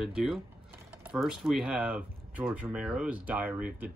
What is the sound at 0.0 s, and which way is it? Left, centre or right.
Speech, centre.